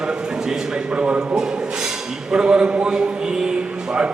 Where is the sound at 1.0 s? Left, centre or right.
Right.